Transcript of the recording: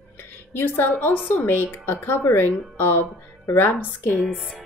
You shall also make a covering of ram skins.